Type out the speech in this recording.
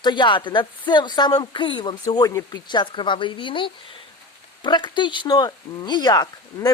Стояти над цим самим Києвом сьогодні під час кривавої війни практично ніяк не.